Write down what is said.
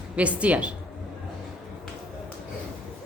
Vestiyer.